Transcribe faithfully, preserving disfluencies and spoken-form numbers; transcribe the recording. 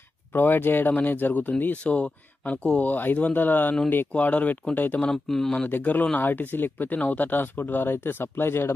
Provide చేయడం అనేది జరుగుతుంది. సో మనకు ఐదు వందల నుండి ఎక్కువ ఆర్డర్ పెట్టుకుంటే అయితే మనం మన దగ్గరలో ఉన్న ఆర్టీసీ లేకపోతే నవత ట్రాన్స్పోర్ట్ ద్వారా అయితే సప్లై చేయడం.